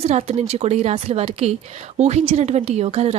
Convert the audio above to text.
రాత్రి నుంచి కూడా ఈ రాశుల వారికి ఊహించినటువంటి యోగాలు.